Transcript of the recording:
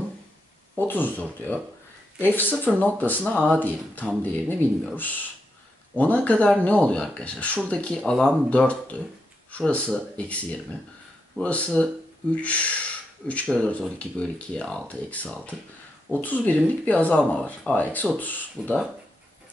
30'dur diyor. F0 noktasına A diyelim. Tam değerini bilmiyoruz. Ona kadar ne oluyor arkadaşlar? Şuradaki alan 4'tü. Şurası eksi 20. Burası 3. 3 kere 4 12 bölü 2'ye 6 eksi 6. 30 birimlik bir azalma var. A eksi 30. Bu da